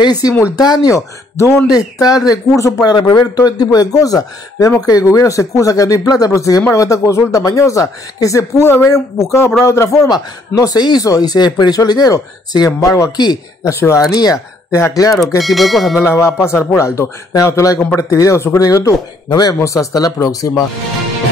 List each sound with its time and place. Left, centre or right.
0.0 s a man's voice: left
2.9 s a man's voice: left
13.1 s speech: left
13.7 s speech: left
15.1 s speech: centre
16.0 s speech: left
19.2 s speech: left
19.6 s a man's voice: left